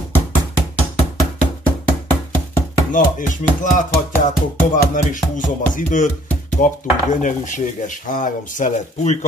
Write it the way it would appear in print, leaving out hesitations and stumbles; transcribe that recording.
Na, és mint láthatjátok, tovább nem is húzom az időt, kaptunk gyönyörűséges három szelet pulyka.